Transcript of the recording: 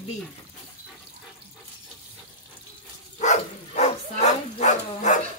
Big. Outside.